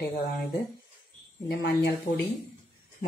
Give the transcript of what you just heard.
ചെയ്തതാണിത്. പിന്നെ മഞ്ഞൾപ്പൊടി,